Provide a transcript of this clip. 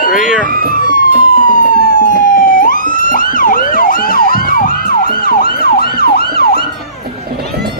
Right here.